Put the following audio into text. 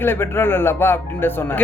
Petrol இல்லப்பா அப்படின்ட்டு சொன்னேன்.